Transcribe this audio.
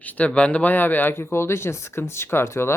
İşte bende bayağı bir erkek olduğu için sıkıntı çıkartıyorlar.